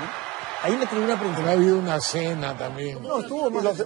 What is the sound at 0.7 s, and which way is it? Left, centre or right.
A man's voice, centre.